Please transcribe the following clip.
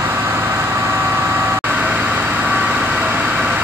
(no speech)